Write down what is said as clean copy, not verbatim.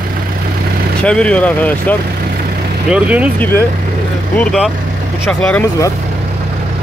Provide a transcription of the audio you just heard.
Çeviriyor arkadaşlar. Gördüğünüz gibi burada bıçaklarımız var.